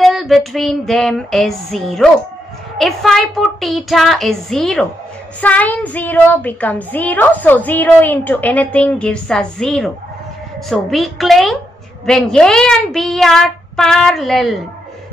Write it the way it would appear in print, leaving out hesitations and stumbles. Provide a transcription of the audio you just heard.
Between them is 0. If I put theta is 0, sine 0 becomes 0, so 0 into anything gives us 0. So we claim when A and B are parallel,